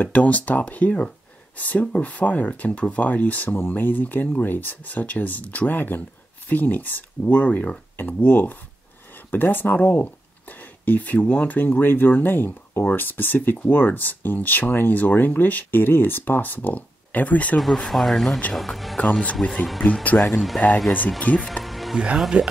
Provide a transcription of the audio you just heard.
But don't stop here. Silverfire can provide you some amazing engraves such as dragon, phoenix, warrior, and wolf. But that's not all. If you want to engrave your name or specific words in Chinese or English, it is possible. Every Silverfire nunchuck comes with a blue dragon bag as a gift. You have the